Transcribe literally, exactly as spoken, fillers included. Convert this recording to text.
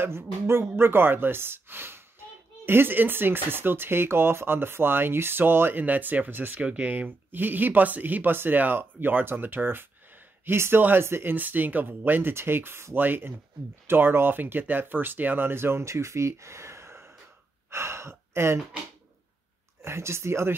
R- regardless, his instincts to still take off on the fly, and you saw it in that San Francisco game. He, he busted, he busted out yards on the turf. He still has the instinct of when to take flight and dart off and get that first down on his own two feet. And just the other